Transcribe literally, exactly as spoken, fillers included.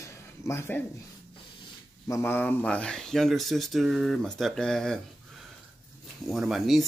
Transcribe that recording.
My family. My mom, my younger sister, my stepdad, one of my nieces.